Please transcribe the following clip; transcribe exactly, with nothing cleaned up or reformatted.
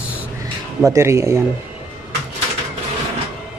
Battery, ayan.